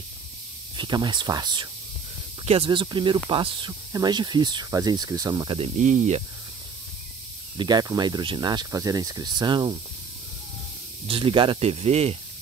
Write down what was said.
Fica mais fácil. Porque às vezes o primeiro passo é mais difícil. Fazer inscrição numa academia, ligar para uma hidroginástica, fazer a inscrição, desligar a TV.